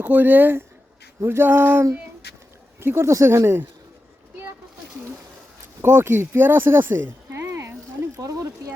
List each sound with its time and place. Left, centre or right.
0.0 s speech: right
1.2 s speech: right
1.5 s speech: right
2.8 s speech: right
3.2 s speech: right
5.8 s speech: right
7.3 s a sound: right
8.1 s a sound: right